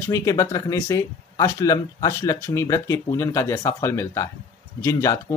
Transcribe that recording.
लक्ष्मी के व्रत रखने से अष्टलक्ष्मी व्रत के पूजन का जैसा फल मिलता है। जिन जातकों